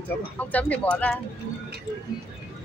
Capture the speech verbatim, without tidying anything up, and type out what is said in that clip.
Không chấm thì bỏ ra.